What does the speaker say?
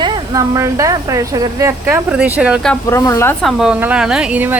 നമ്മളുടെ പ്രേക്ഷകരുടെയൊക്കെ പ്രതീക്ഷകൾക്ക് അപ്പുറമുള്ള സംഭവങ്ങളാണ് ഇനി.